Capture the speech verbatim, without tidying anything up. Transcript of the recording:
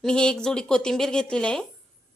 मी ही एक जुडी कोथिंबीर घेतलेली आहे.